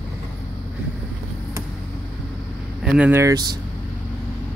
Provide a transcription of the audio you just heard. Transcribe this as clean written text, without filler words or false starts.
And then there's